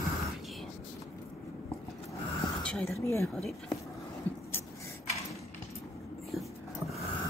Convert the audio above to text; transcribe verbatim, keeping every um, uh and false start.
ये अच्छा इधर भी है, अरे।